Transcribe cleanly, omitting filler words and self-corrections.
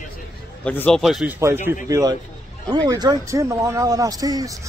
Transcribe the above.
Like this old place we used to play, people be like, we only drank 10 Long Island iced teas.